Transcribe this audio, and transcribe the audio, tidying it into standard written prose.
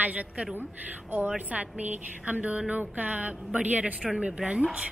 आज रात का रूम और साथ में हम दोनों का बढ़िया रेस्टोरेंट में ब्रंच।